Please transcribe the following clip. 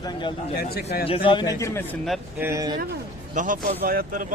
Geldiğince Gerçek hayattan cezaevine girmesinler. Daha fazla hayatları.